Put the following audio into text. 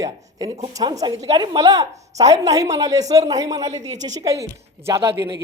त्यांनी खूप छान सांगितले की अरे, मला साहेब नाही म्हणाले, सर नाही म्हणाले, याच्याशी काही जादा देणं.